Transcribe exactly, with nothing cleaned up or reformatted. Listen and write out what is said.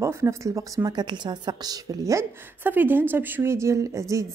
وفي نفس الوقت ما كتلتصقش في اليد. صافي دهنتها بشوية ديال زيت.